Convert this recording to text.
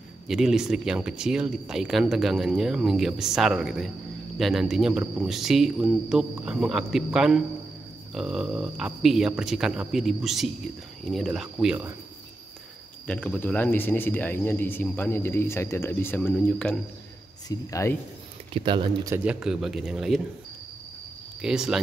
Jadi listrik yang kecil ditaikkan tegangannya hingga besar gitu ya. Dan nantinya berfungsi untuk mengaktifkan api ya, percikan api di busi gitu. Ini adalah coil. Dan kebetulan di sini CDI-nya disimpan ya, jadi saya tidak bisa menunjukkan CDI. Kita lanjut saja ke bagian yang lain. Oke, selanjutnya.